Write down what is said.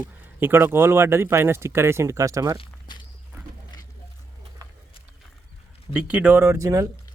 ఇక్కడ ఒక హోల్ పడ్డది, పైన స్టిక్కర్ వేసిండు customer. Dickey door original.